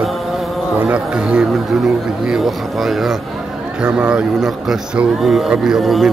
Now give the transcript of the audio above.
ونقه من ذنوبه وخطاياه كما ينقى الثوب الأبيض من.